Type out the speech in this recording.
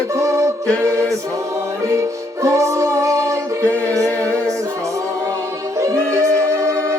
굳게 서리, 굳게 서리.